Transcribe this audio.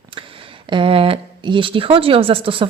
Jeśli chodzi o zastosowanie